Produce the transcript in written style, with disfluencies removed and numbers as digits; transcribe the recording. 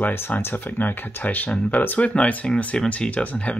Scientific notation, but it's worth noting the 70 doesn't have